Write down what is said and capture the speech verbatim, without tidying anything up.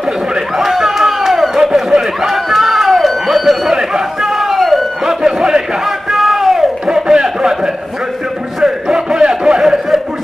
Ezoleka. Moto ezoleka. Moto ezoleka. Moto ezoleka. Popo ya droite. Popo ya droite.